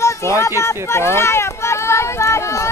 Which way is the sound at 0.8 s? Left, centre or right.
Left.